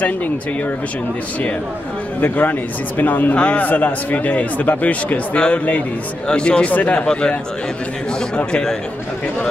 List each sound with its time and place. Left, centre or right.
2.1 s a man's voice: left
3.3 s a man's voice: left
6.2 s speech: centre
8.5 s speech: centre